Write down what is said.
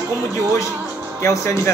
Como o de hoje, que é o seu aniversário.